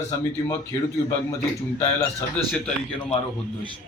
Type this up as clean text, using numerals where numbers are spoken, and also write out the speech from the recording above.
સમિતિમાં ખેડૂત વિભાગમાંથી ચૂંટાયેલા સદસ્ય તરીકેનો મારો હોદ્દો છે.